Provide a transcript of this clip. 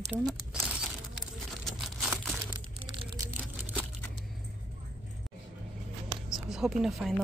Donuts. So I was hoping to find the